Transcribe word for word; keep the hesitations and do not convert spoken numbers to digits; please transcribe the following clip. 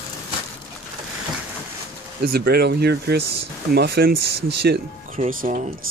There's the bread over here, Chris. Muffins and shit. Croissants.